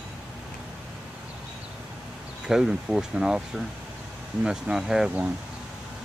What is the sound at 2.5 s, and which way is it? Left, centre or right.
Speech, centre.